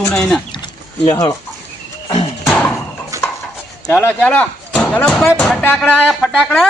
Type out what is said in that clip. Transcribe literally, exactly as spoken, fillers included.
નહીં ના. લે હળો. ચાલો ચાલો ચાલો ભાઈ, ફટાકડા આયા, ફટાકડા.